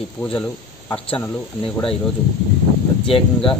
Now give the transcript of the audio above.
పూజలు అర్చనలు అన్నీ కూడా ఈరోజు ప్రత్యేకంగా.